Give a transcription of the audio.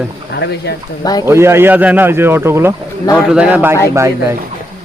ওই ইয়া যায় না, ওই যে অটোগুলো? অটো যায় না, bike bike bike.